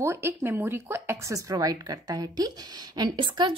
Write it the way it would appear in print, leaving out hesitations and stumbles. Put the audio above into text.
वो एक मेमोरी को एक्सेस प्रोवाइड करता है, ठीक। एंड इसका